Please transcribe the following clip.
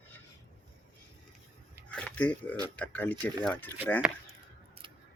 அடுத்து தக்காளி செடி தான் வச்சுருக்கிறேன்.